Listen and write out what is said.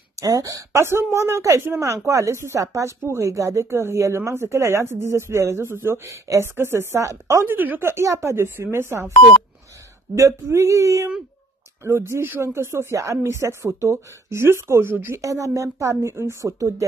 Hein? Parce que moi-même, quand je suis même encore allée sur sa page pour regarder que réellement ce que les gens se disent sur les réseaux sociaux, est-ce que c'est ça? On dit toujours qu'il n'y a pas de fumée sans feu. Depuis le 10 juin que Sophia a mis cette photo, jusqu'à aujourd'hui, elle n'a même pas mis une photo d'elle.